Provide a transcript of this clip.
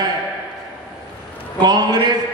Congress.